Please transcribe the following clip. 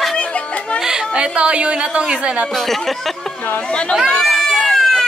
Ito, yun na tong isa na to. Ano ba?